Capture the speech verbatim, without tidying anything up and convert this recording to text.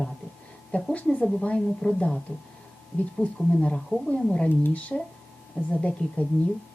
Також не забуваємо про дату. Відпустку ми нараховуємо раніше за декілька днів.